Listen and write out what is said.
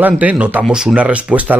Notamos una respuesta.